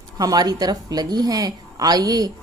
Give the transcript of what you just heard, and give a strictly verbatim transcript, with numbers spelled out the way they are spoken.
हमारी तरफ लगी हैं। आइए।